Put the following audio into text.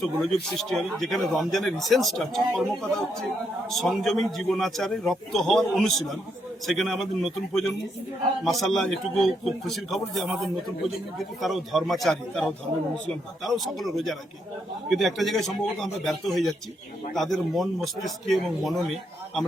গোলযোগ সৃষ্টি হবে, যেখানে রমজানের ইসেন্সটা হচ্ছে, কর্মকথা হচ্ছে সংযমী জীবনাচারে রপ্ত হওয়ার অনুশীলন। সেখানে আমাদের নতুন প্রজন্ম মাসাল্লাহ, এটুকু খুব খুশির খবর যে আমাদের নতুন প্রজন্ম কিন্তু তারাও ধর্মাচারী, তারাও ধর্মের অনুশীলন করে, তারাও সকলে রোজা রাখে। কিন্তু একটা জায়গায় সম্ভবত আমরা ব্যর্থ হয়ে যাচ্ছি, তাদের মন মস্তিষ্কে এবং মননে আমরা।